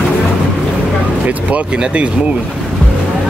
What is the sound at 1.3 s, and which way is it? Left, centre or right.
Speech, right.